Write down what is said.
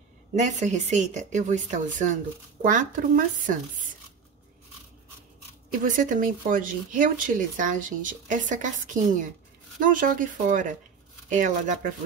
Nessa receita, eu vou estar usando 4 maçãs. E você também pode reutilizar, gente, essa casquinha. Não jogue fora. Ela dá pra